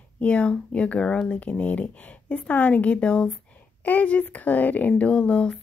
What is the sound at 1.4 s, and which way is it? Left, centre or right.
Speech, left.